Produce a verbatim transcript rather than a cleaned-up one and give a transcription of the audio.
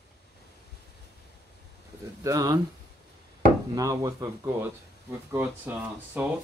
Put it down. Now what we've got, we've got uh, salt.